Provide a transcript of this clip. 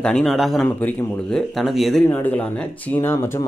தனி நாடாக நம்ம பிரிக்கும் பொழுது தனது எதிரி நாடுகளான சீனா மற்றும்